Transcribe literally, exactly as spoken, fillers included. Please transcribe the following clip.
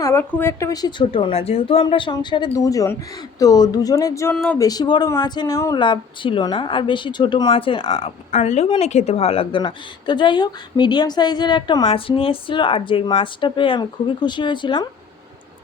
আবার খুব একটা বেশি ছোটও না। যেহেতু আমরা সংসারে দুজন, তো দুজনের জন্য বেশি বড় মাছ এনেও লাভ ছিল না, আর বেশি ছোটো মাছ আনলেও মানে খেতে ভালো লাগতো না। তো যাই হোক, মিডিয়াম সাইজের একটা মাছ নিয়ে এসেছিলো, আর যেই মাছটা পেয়ে আমি খুবই খুশি হয়েছিলাম।